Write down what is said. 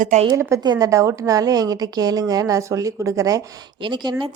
தையலை பற்றி எந்த டவுட்னாலும் என்கிட்ட கேளுங்க, நான் சொல்லி கொடுக்குறேன். எனக்கு என்ன.